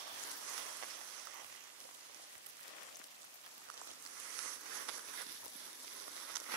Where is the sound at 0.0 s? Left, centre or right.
Right.